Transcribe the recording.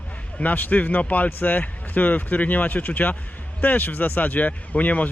Na sztywno palce, w których nie macie czucia, też w zasadzie uniemożliwia.